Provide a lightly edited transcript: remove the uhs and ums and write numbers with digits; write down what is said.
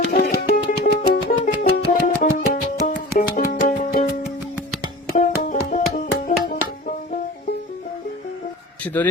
ধরে।